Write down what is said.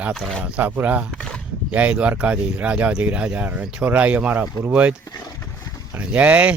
આશાપુરા, જય દ્વારકાધીશ, રાજાધિ રાજા રણછોડરાય અમારા પૂર્વજ, અને જય.